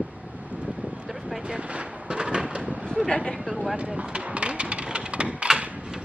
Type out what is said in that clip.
Terus pencet, sudah deh keluar dari sini.